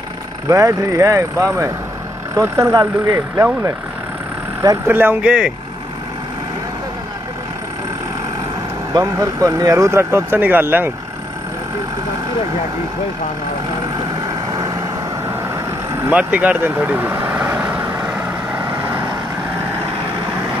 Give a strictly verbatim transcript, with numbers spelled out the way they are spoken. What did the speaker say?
बैठ रही है बा में टोचन गाल दूंगे, ले आऊं मैं ट्रैक्टर ले आऊंगे। बम्पर को नहीं यार, उतरा टोचन निकाल लेंगे। माटी काट दें थोड़ी सी।